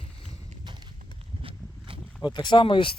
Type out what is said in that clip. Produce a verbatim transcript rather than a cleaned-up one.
От так само і з